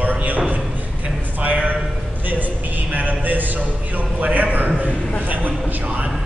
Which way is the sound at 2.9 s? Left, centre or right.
Right.